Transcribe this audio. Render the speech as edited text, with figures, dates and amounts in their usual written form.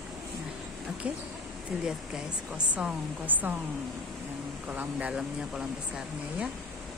Nah, oke. Itu lihat guys, kosong, kosong. Yang kolam dalamnya, kolam besarnya ya.